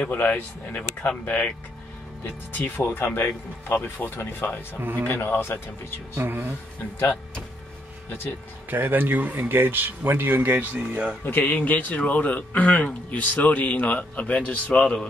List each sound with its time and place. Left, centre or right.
0.1 s a man's voice: left
2.5 s speech: left
6.1 s speech: right
8.6 s speech: right
11.2 s a man's voice: left; by 15.0 s centre